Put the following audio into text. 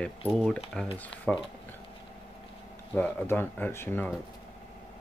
Bored as fuck. Like, I don't actually know.